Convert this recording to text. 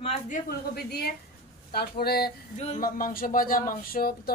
মাছ দিয়ে, ফুলকপি দিয়ে, তারপরে মাংস ভাজা, মাংস।